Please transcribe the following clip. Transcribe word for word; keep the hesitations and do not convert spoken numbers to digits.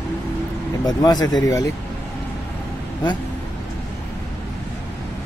ये बदमाश है तेरी वाली। हाँ?